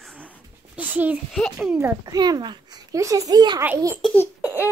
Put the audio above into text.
She's hitting the camera. You should see how he.